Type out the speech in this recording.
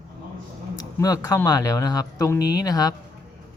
เมื่อเข้ามาแล้วนะครับ ตรงนี้นะครับ